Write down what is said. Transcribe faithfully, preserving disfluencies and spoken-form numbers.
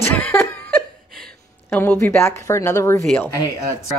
And we'll be back for another reveal. Hey, uh,